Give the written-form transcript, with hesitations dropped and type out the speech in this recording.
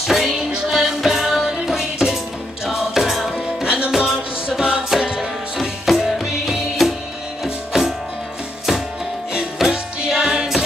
Strange land bound, if we didn't all drown, and the marks of our fetters we carry in rusty iron.